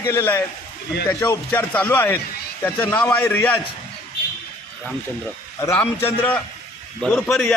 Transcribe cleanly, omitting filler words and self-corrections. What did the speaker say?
केलेला आहे आणि त्याच्या उपचार चालू आहेत. त्याचं नाव आहे रियाज रामचंद्र रामचंद्र उर्फ रियाज.